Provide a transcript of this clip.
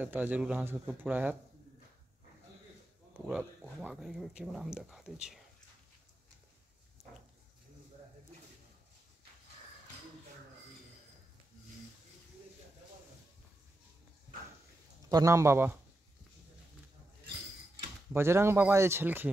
एतऽ जरूर अहाँ सबके पूरा हैत। पूरा घुमा कऽ एक बेर कैमरामे देखा दै छी। प्रणाम बाबा। बजरंग बाबा जे छलखिन।